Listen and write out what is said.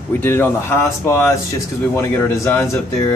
We did it on the high spots just because we want to get our designs up there.